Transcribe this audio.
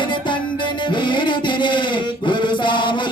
తండ్రిని వీడి తిని గురు సాముల.